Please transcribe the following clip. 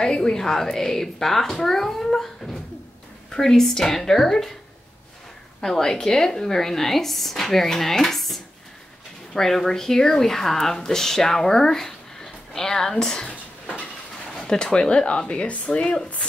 Right, we have a bathroom. Pretty standard. I like it. Very nice. Very nice. Right over here we have the shower and the toilet, obviously. Let's